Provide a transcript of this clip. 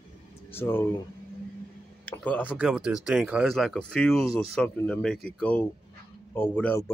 So, but I forgot what this thing called. It's like a fuse or something to make it go or whatever.